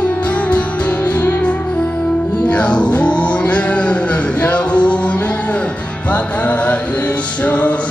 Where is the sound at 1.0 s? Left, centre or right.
Left.